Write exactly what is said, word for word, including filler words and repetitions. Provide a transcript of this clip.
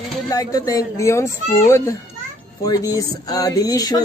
We would like to thank Dion's Food for this uh, delicious.